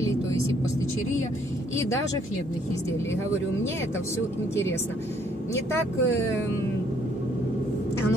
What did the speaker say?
То есть и пастичерия, и даже хлебных изделий. Говорю, мне это все интересно. Не так оно.